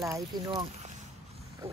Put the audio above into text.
หลายพี่น้อง